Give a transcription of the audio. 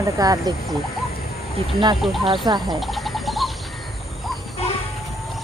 अंधकार देखिए कितना कुहासा है।